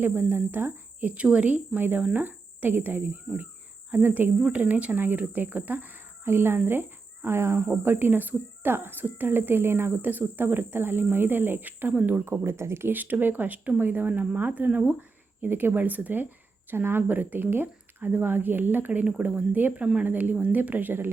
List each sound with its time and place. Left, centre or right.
0.0 s speech: right
6.2 s speech: right
12.9 s speech: right
15.4 s speech: right
18.9 s speech: right
19.8 s speech: centre
20.1 s speech: right